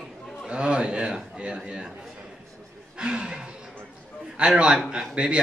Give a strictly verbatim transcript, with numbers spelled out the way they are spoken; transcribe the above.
Oh, yeah, yeah, yeah. I don't know, I'm, maybe.